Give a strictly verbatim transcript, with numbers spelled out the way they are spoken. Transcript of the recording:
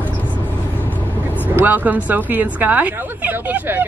Welcome, Sophie and Sky. Now let's double check.